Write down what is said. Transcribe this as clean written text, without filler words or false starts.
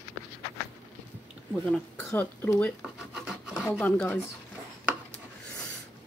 We're gonna cut through it. Hold on, guys.